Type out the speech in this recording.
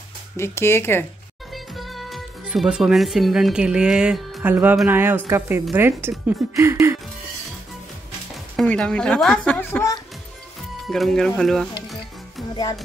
ये केक है। सुबह सुबह मैंने सिमरन के लिए हलवा बनाया, उसका फेवरेट। मीठा मीठा गरम गरम हलवा।